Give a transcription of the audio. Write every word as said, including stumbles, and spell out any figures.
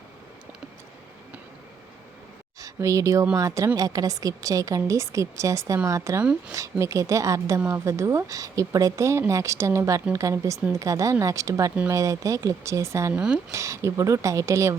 Video మాత్రం ఎక్కడ skip చేయకండి, స్కిప్ చేస్తే మాత్రం మీకైతే అర్థం అవ్వదు. ఇప్పుడైతే నెక్స్ట్ అనే బటన్ కనిపిస్తుంది కదా, నెక్స్ట్ బటన్ మీద అయితే క్లిక్ చేశాను. ఇప్పుడు టైటిల్.